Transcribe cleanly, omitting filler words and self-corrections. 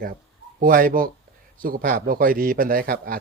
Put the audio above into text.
ครับป่วยบ่สุขภาพบ่ค่อยดีปานใดครับอาจ